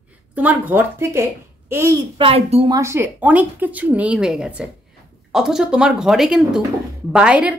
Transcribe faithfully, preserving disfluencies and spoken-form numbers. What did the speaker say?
তোমার ঘর থেকে এই প্রায় দু মাসে অনেক কিছু নেই হয়ে গেছে, অথচ তোমার ঘরে কিন্তু বাইরের।